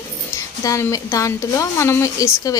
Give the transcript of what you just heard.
దాంట్లో మనము ఇసుక.